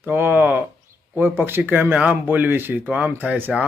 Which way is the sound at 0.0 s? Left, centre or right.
Right.